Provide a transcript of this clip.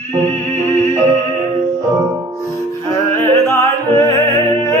And I